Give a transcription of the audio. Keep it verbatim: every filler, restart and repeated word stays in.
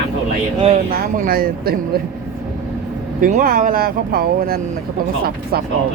ำเท่าไหร่ เออ น้ำข้างในเต็มเลย ถึงว่าเวลาเขาเผานั่นเขาต้องสับสับออก